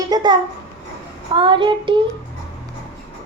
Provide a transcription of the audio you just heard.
ആരട്ടി?